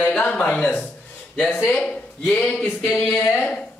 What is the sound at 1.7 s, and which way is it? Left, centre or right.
Speech, centre.